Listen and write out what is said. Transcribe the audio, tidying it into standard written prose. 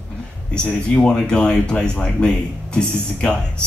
He said, if you want a guy who plays like me, this is the guy.